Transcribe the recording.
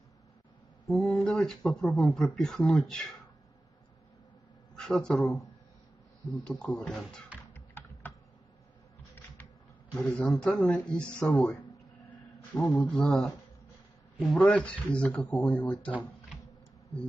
Давайте попробуем пропихнуть шаттеру вот такой вариант. Горизонтальный и с совой. Могут убрать из-за какого-нибудь там.